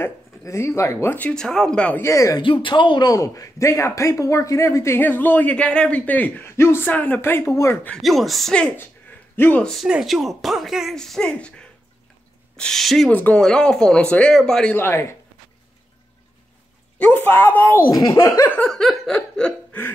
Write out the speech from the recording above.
He's like, what you talking about? Yeah, you told on him. They got paperwork and everything. His lawyer got everything. You signed the paperwork. You a snitch. You a snitch. You a punk ass snitch. She was going off on him. So everybody like, you 5-0.